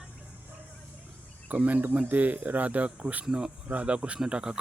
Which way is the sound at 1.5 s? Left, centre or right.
Right.